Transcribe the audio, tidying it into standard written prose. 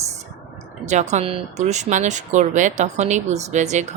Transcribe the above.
যখন পুরুষ মানুষ করবে তখনই বুঝবে যে।